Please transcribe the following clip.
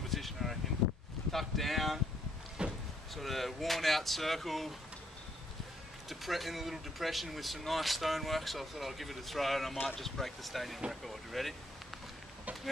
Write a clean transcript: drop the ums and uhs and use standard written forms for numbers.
Position, I reckon. Tucked down, sort of worn out circle, in a little depression with some nice stonework, so I thought I'll give it a throw and I might just break the stadium record. You ready?